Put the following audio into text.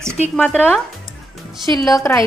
Stick मात्र शिल्लक राहील.